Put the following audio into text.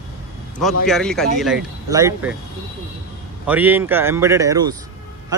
बहुत प्यारी निकाली है लाइट पे। और ये इनका एम्बेडेड एरोस।